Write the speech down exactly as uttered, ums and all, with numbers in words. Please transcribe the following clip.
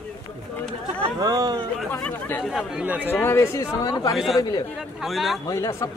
समावेशी, सामान्य पार्टी सबै मिल्यो, महिला महिला सब।